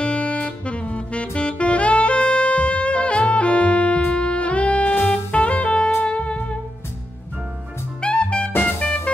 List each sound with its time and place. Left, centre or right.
0.0 s saxophone: left
6.0 s music: centre
8.0 s music: centre